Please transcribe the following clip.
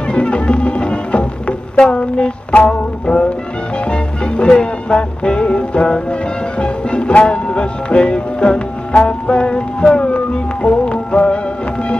Dan is alles weer vergeten en we spreken er verder niet over.